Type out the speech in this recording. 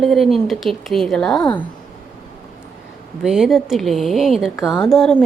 சொல்லுகிறேன் என்று கேட்கிறீர்களா? வேதத்திலே இதற்கு ஆதாரம்.